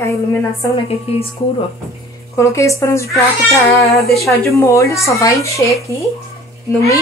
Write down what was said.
A iluminação, né, que aqui é escuro, ó. Coloquei os panos de prato pra deixar de molho, só vai encher aqui. No